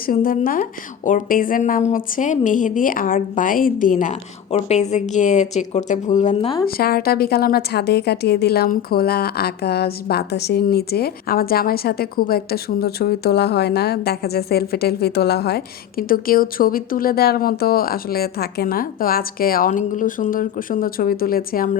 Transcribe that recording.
সুন্দর না? ওর পেজের নাম হচ্ছে মেহেদি আর্ট বাই দিনা। ওর পেজে গিয়ে চেক করতে ভুলবেন না। সারাটা বিকাল আমরা ছাদে কাটিয়ে দিলাম, খোলা আকাশ বাতাসের নিচে। আমার জামাইয়ের সাথে খুব একটা সুন্দর ছবি তোলা হয় না, দেখা যায় সেলফি টেলফি তোলা হয়, কিন্তু কেউ ছবি তুলে দেওয়ার মতো আসলে থাকে না। তো আজকে অনেকগুলো সুন্দর সুন্দর ছবি তুলেছি আমরা।